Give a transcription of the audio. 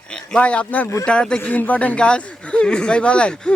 ভাই, আপনার ভুট্টাতে কি ইম্পর্টেন্ট কাজ ভাই বলেন?